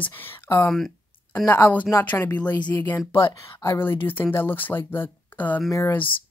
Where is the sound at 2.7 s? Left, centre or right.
Left.